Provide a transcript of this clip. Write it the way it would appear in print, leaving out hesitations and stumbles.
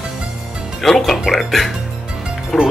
やろうかなこれって。これ。